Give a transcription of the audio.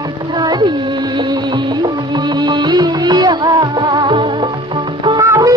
ছাড়িয়া। আমি।